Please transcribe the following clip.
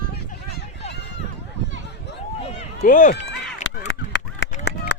Good.